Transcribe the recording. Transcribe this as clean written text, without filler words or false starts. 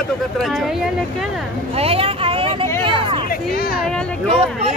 A ella le queda. A ella le queda. Sí, a ella le queda.